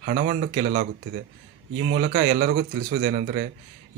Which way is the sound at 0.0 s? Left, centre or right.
Right.